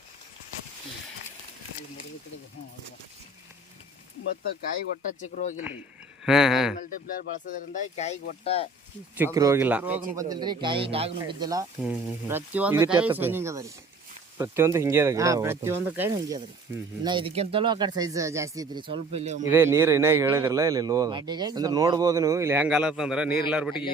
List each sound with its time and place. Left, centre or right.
5.3 s speech: left
6.2 s speech: centre
6.7 s speech: left
9.1 s speech: centre
19.5 s speech: centre